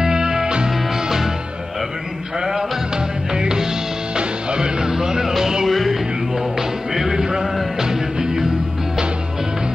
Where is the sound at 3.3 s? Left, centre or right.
Centre.